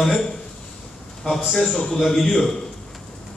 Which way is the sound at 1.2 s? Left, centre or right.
Centre.